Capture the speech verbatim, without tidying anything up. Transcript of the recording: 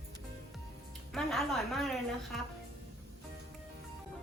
มันอร่อยมากเลยนะครับ